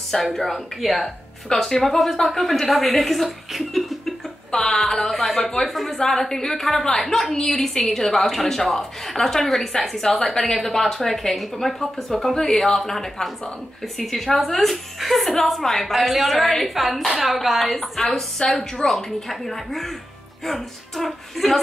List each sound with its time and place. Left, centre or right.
0.1 s a woman's voice: centre
18.4 s a woman's voice: centre
18.9 s a woman's voice: centre